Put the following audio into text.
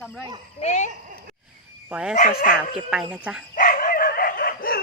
ปล่อยให้สาวๆเก็บไปนะจ๊ะ